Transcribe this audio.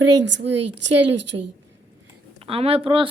Хрень своєю челюстью. А ми просто.